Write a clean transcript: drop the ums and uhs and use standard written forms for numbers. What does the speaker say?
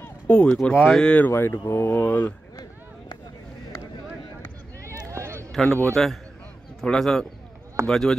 ओ एक बार फिर wide ball. ठंड बहुत है, थोड़ा सा बाजू।